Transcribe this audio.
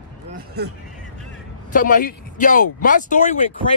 Talking about yo, my story went crazy.